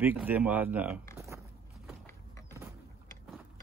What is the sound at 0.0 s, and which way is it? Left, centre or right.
Speech, centre.